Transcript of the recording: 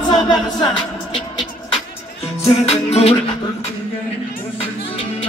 Зарим бүр.